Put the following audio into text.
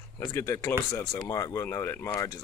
Let's get that close up so Mark will know that Marge is